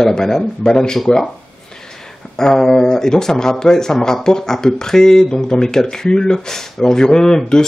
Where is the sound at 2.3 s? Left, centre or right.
Centre.